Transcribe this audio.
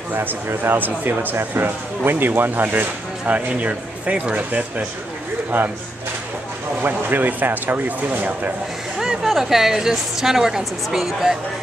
Classic your 1,000, Felix, after a windy 100 in your favor a bit, but went really fast. How are you feeling out there? I felt okay. I was just trying to work on some speed, but